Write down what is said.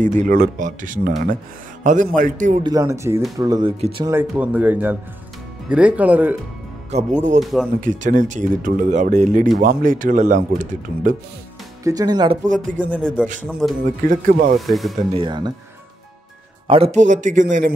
രീതിയിലുള്ളൊരു പാർട്ടീഷനാണ്. അത് മൾട്ടി വുഡിലാണ് ചെയ്തിട്ടുള്ളത്. കിച്ചണിലേക്ക് വന്നു കഴിഞ്ഞാൽ grey colour cupboard വർക്കാണ് കിച്ചണിൽ ചെയ്തിട്ടുള്ളത്. അവിടെ LED warm ലൈറ്റുകളെല്ലാം കൊടുത്തിട്ടുണ്ട്. കിച്ചണിൽ അടുപ്പ് കത്തിക്കുന്നതിന്റെ ദർശനം വരുന്നത് കിഴക്ക് ഭാഗത്തേക്ക് തന്നെയാണ്. അടുപ്പ് കത്തിക്കുന്നതിന്.